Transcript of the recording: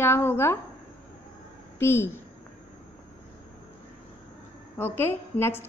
क्या होगा? P. Okay, next.